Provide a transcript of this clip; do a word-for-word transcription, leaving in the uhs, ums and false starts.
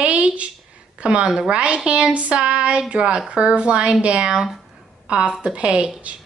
Page, come on the right hand side, draw a curved line down off the page.